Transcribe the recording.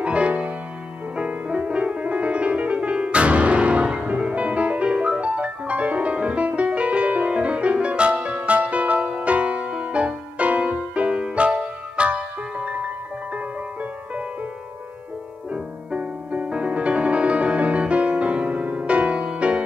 (no speech)